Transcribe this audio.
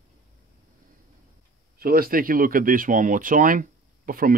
So let's take a look at this one more time, but from a